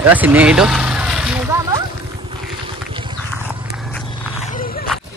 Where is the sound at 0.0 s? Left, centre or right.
Centre.